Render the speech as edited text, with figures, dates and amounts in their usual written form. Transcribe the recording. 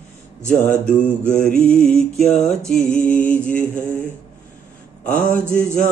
जादूगरी क्या चीज है। आज।